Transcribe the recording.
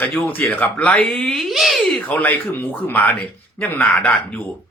ก็อยู่จั่งซี้แหละครับ ไล่เขาไล่คือหมูคือหมานี่ ยังหน้าด้านอยู่